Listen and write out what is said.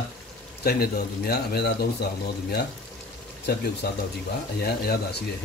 ကြိုက်နေတော်သူများအမဲသားသုံးဆောင်တော်သူများချက်ပြုတ်စားတော့ကြည့်ပါ။အရန်အရသာရှိတဲ့။